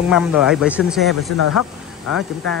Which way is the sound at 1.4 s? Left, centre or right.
Left.